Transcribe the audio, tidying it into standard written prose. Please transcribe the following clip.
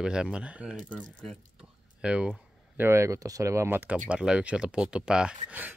Joku semmonen. Eikö joku kettu? Joo. Joo, ei kun tossa oli vaan matkan varrella yksi, jolta puuttu pää.